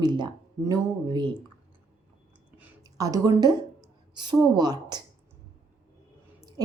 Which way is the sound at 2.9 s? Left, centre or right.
Centre.